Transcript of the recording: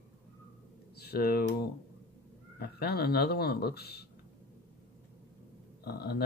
So I found another one that looks.